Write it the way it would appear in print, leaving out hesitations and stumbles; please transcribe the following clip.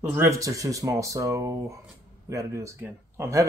Those rivets are too small, so we got to do this again. I'm having